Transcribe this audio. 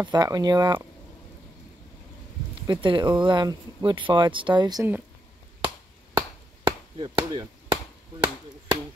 Have that when you're out with the little wood-fired stoves, isn't it? Yeah, brilliant. Brilliant little fuel.